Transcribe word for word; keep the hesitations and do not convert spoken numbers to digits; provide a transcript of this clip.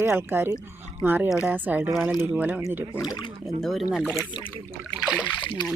ആൾക്കാർ മാറി അവിടെ ആ സൈഡ് വാളിൽ ഇതുപോലെ വന്നിരിപ്പുണ്ട്. എന്തോ ഒരു നല്ല രസം. ഞാൻ.